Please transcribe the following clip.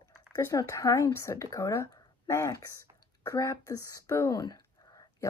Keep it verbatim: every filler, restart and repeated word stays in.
There's no time, said Dakota. Max, grab the spoon.